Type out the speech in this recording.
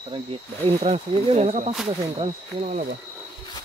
Parang gate ba? Entrance. Yun, nakapasok na sa entrance. Yun ang ano ba?